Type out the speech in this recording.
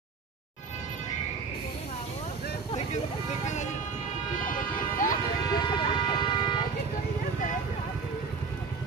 Por favor.